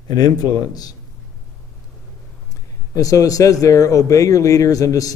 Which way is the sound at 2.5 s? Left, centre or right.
Left.